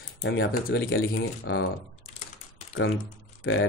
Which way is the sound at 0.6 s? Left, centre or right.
Left.